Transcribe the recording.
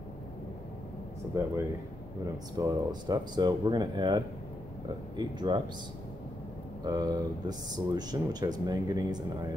So that way we don't spill out all the stuff. So we're going to add 8 drops of this solution, which has manganese and